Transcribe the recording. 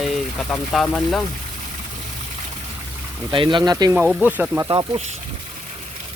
Ay katamtaman lang. Antayin lang nating maubos at matapos.